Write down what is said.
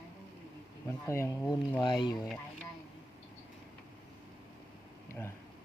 มันก็ยังวุ่นวายอยู่